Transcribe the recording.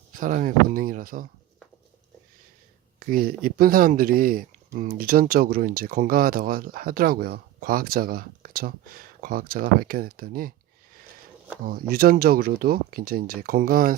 사람의 본능이라서 그게 이쁜 사람들이 유전적으로 이제 건강하다고 하더라고요. 과학자가, 그쵸? 과학자가 밝혀냈더니 유전적으로도 굉장히 이제 건강한.